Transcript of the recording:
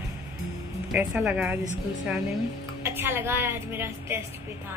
कैसा लगा आज स्कूल से आने में? अच्छा लगा, आज मेरा टेस्ट भी था।